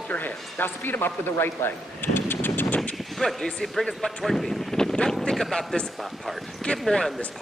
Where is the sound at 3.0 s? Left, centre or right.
Centre.